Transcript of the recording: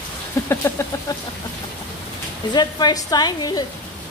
Is that first time you?